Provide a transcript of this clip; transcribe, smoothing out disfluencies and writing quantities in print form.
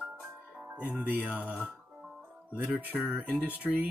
In the literature industry.